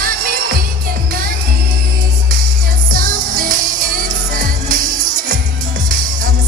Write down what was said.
Me weak in my knees. Yeah, something inside me's changed. I'm a